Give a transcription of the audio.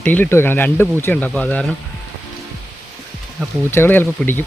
പെട്ടിയിലിട്ട് വെക്കണം. രണ്ട് പൂച്ചയുണ്ട്, അപ്പോൾ അത് കാരണം ആ പൂച്ചകൾ ചിലപ്പോൾ പിടിക്കും.